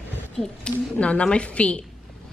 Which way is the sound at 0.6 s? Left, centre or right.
Left.